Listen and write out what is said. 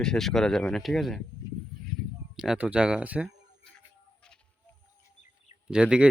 শেষ করা যাবে না, ঠিক আছে? এত জায়গা আছে, যেদিকে।